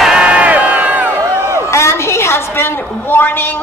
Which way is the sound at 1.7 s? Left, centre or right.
Left.